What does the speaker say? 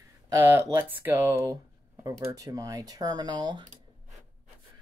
Let's go over to my terminal.